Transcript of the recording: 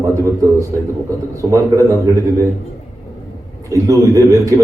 ಮಾಧ್ಯಮದ ಸ್ನೇಹಿತರ ಮುಖಾಂತರ ಸುಮಾರು ಕಡೆ ನಾನು ಹೇಳಿದ್ದೀನಿ, ಇಲ್ಲೂ ಇದೇ ವೇದಿಕೆ.